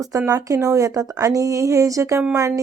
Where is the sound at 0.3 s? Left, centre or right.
Right.